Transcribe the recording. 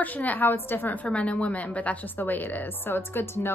Fortunate how it's different for men and women, but that's just the way it is. So it's good to know.